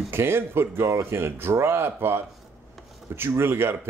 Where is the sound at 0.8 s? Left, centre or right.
Right.